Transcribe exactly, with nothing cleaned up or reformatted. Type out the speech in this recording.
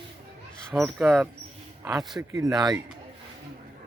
সরকার আছে কি নাই।